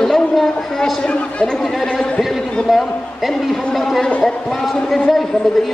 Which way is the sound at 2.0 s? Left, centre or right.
Centre.